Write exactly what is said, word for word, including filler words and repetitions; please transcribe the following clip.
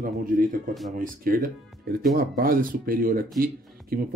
Na mão direita quanto na mão esquerda. Ele tem uma base superior aqui que me